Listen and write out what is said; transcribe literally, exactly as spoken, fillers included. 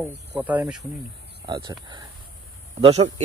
কথাই আমি শুনিনি। আচ্ছা দর্শক।